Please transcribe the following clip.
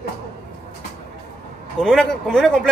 Con una completa.